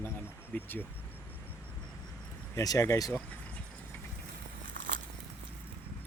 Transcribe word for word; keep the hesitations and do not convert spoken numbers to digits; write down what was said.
Ng ano, video. Yan siya guys, oh.